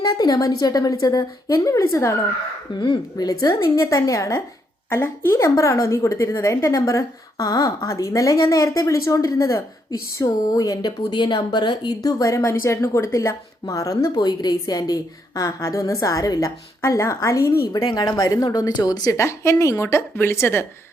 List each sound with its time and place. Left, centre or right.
0.3 s a woman's voice: left
2.7 s speech: left
3.6 s speech: left
4.9 s speech: left
12.2 s speech: left
17.9 s a woman's voice: left
19.1 s a woman's voice: left